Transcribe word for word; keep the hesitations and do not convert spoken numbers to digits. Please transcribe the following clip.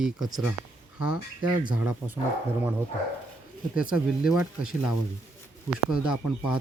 कचरा हा त्या झाडापासूनच निर्माण होतो, तर त्याचा विल्हेवाट कशी लावावी? पुष्कळदा आपण पाहतो.